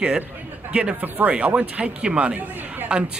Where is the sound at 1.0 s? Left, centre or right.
Right.